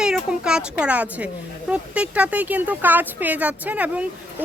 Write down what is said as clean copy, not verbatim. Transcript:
এরকম কাজ করা আছে, প্রত্যেকটাতেই কিন্তু কাজ পেয়ে যাচ্ছেন এবং।